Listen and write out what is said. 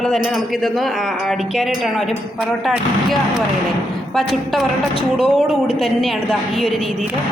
തന്നെ നമുക്കിതൊന്ന് അടിക്കാനായിട്ടാണ് ഒരു പൊറോട്ട അടിക്കുക എന്ന് പറയുന്നത്. അപ്പോൾ ആ ചുട്ട പൊറോട്ട ചൂടോടുകൂടി തന്നെയാണ് ഇതാ ഈ ഒരു രീതിയിൽ.